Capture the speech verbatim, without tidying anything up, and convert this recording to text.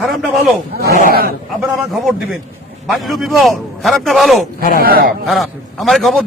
খারাপ না ভালো? আপনারা আমার খবর দিবেন। বাল্য বিবাহ খারাপ না ভালো? খারাপ। আমার খবর।